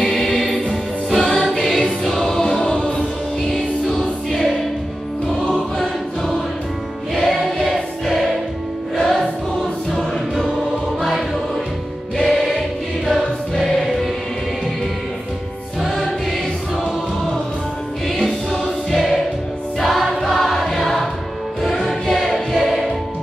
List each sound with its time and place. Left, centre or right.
0.0 s music: centre
0.3 s music: left
1.1 s music: centre
1.5 s choir: centre
2.6 s music: left
3.9 s choir: centre
5.5 s choir: centre
7.2 s music: centre
8.9 s music: centre
13.0 s choir: centre
18.9 s music: centre
19.8 s choir: centre
21.6 s music: centre